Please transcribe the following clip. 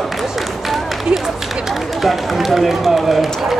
Tak, Sultanek Małe.